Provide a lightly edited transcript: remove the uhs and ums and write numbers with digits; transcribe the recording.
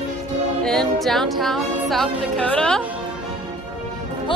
In downtown South Dakota.